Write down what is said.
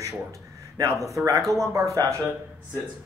Short. Now, the thoracolumbar fascia sits